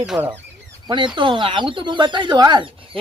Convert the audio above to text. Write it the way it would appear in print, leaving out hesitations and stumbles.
પડો. પણ એ તો આવું તો હું બતાવી દઉં હાલ.